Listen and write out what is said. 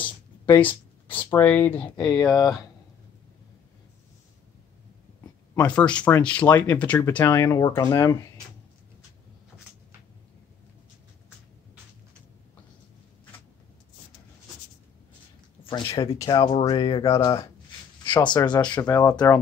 Base sprayed a my first French light infantry battalion. We'll work on them. French heavy cavalry. I got a Chasseurs à Cheval out there on